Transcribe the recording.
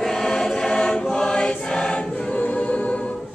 Red and white and blue.